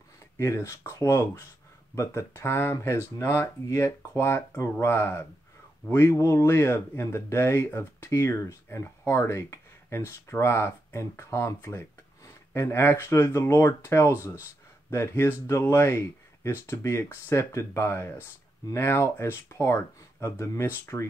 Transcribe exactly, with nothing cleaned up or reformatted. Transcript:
It is close, but the time has not yet quite arrived. We will live in the day of tears and heartache and strife and conflict. And actually the Lord tells us that his delay is to be accepted by us now as part of the mystery.